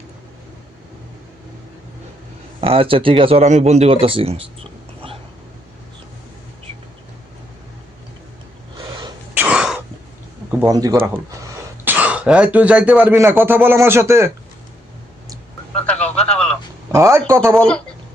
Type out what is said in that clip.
আচ্ছা ঠিক আছে, ওর আমি বন্দি করতেছি। বন্দি করা হলো। এই তুই যাইতে পারবি না, কথা বল আমার সাথে। কথা বলো। এই কথা বল।